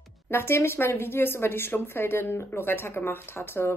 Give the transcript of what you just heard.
Nachdem ich meine Videos über die Schlumpfheldin Loretta gemacht hatte,